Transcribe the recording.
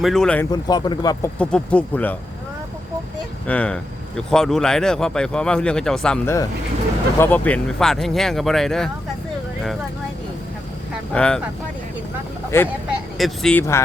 ไม่รู้เลยเห็นเพิ่นเคาะเพิ่นก็ว่าปุกปุกปุกปุกพุ่นแล้ว เออปุ๊บปุ๊บดิ เออเดี๋ยวเคาะดูหลายเด้อเคาะไปเคาะมาเรื่องเขาเจ้าซ้ำเด้อแต่เคาะบ่เปลี่ยนไปฟาดแห้งๆก็บ่ได้เด้อ เอากระซื้อก็ได้ตัวหน่วยนี่ครับคันพ่อได้กินมาเอาไปแปะนี่ FC ผ่า